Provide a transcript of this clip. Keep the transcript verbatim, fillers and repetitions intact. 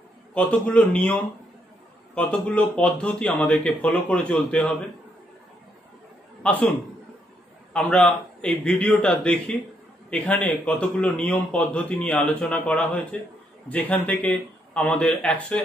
কতগুলো নিয়ম, কতগুলো পদ্ধতি আমাদেরকে ফলো করে চলতে হবে। আসুন আমরা এই ভিডিওটা দেখি। এখানে কতগুলো নিয়ম পদ্ধতি নিয়ে আলোচনা করা হয়েছে, যেখান থেকে আমাদের একশো।